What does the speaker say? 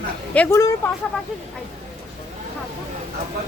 এগুলোর পাশাপাশি।